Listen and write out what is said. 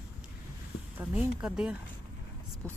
Тоненька, де.